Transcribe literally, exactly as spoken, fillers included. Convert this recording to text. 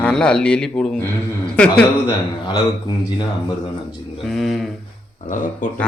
நல்லா அள்ளி அள்ளி போடுவோங்க. ம், அளவு தாங்க. அளவுக்கு மிஞ்சினா அமிர்தம் நஞ்சுங்கிறாங்க. ம். அளவாக போட்டு.